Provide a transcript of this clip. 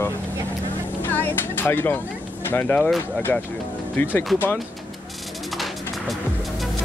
Hi, how you doing? $9? I got you. Do you take coupons?